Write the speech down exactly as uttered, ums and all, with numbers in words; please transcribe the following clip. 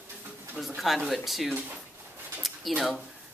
Was a conduit to, you know,